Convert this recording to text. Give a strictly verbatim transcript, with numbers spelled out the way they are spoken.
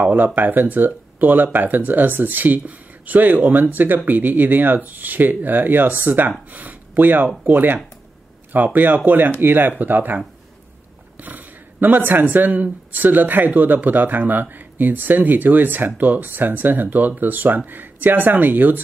了百分之多了百分之二十七，所以我们这个比例一定要切呃要适当，不要过量，好，不要过量依赖葡萄糖。那么产生吃了太多的葡萄糖呢，你身体就会产多产生很多的酸，加上你油脂。